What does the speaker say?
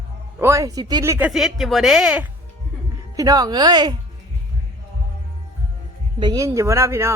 โอ้ย สิติดลิขสิทธิ์อยู่บ่เด้ พี่น้องเอ้ย ได้ยินอยู่บ่เนาะพี่น้อง